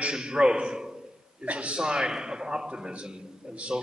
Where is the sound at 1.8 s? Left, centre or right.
Centre.